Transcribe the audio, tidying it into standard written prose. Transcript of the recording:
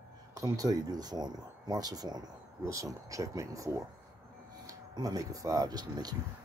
I'm going to tell you, do the formula. Watch the formula. Real simple. Checkmate in 4. I'm going to make it 5 just to make you